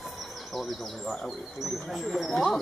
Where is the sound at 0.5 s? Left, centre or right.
Centre.